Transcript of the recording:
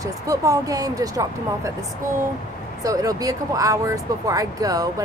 Football game, just dropped him off at the school. So it'll be a couple hours before I go, but